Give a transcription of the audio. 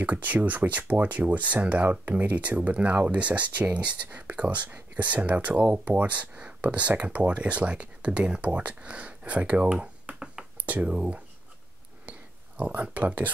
You could choose which port you would send out the MIDI to, but now this has changed because you could send out to all ports, but the second port is like the DIN port. If I go to, I'll unplug this.